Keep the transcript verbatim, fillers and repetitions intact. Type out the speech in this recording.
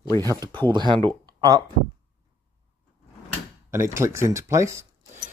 where you have to pull the handle up and it clicks into place.